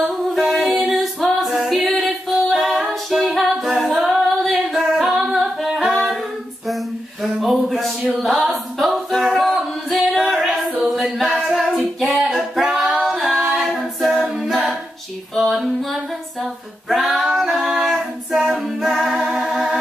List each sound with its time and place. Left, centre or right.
0.0 s music: centre
2.9 s a capella: centre
4.1 s singing: centre
7.3 s a sound: centre
7.8 s a capella: centre
10.8 s singing: centre
12.8 s female singing: centre
13.6 s a capella: centre
15.3 s female singing: centre
19.4 s music: centre